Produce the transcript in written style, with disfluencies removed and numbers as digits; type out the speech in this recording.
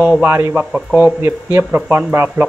វារីវប្បករប្រៀបធៀបប្រព័ន្ធបាល់ភ្លុក។